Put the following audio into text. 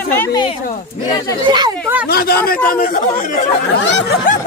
No, dame, dame.